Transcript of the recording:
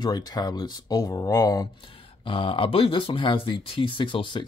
Android tablets overall. I believe this one has the T606.